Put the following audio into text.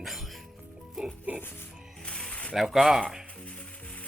แล้วก็